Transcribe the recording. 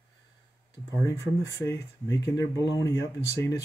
Departing from the faith, making their baloney up and saying it's